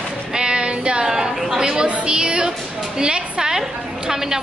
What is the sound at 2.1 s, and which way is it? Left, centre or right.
Music, right.